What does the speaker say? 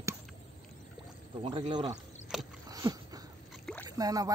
1.5 kilo வரும். நான்.